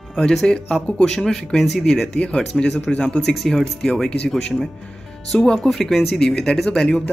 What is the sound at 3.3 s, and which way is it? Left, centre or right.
Speech, centre.